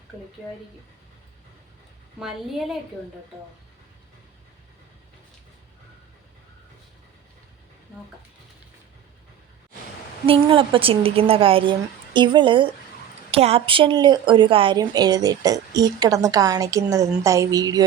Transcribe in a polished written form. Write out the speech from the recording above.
കിളിക്കുമായിരിക്കും. മല്ലിയിലയൊക്കെ ഉണ്ട് കേട്ടോ. നോക്കാം. നിങ്ങളപ്പോൾ ചിന്തിക്കുന്ന കാര്യം, ഇവള് ക്യാപ്ഷനിൽ ഒരു കാര്യം എഴുതിയിട്ട് ഈ കിടന്ന് കാണിക്കുന്നത് എന്തായി വീഡിയോ?